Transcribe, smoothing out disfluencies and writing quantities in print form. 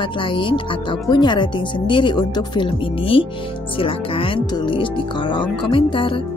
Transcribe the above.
Lain atau punya rating sendiri untuk film ini? Silahkan tulis di kolom komentar.